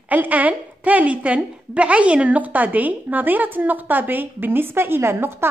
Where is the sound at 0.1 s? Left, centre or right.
Right.